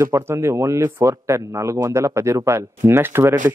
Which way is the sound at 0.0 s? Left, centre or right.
Right.